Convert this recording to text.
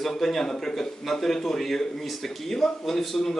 Завдання, наприклад, на території міста Києва, вони все одно.